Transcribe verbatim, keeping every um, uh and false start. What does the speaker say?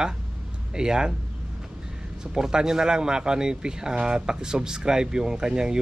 Ayan. Suportahan nyo na lang mga kanoypi at paki-subscribe yung kanyang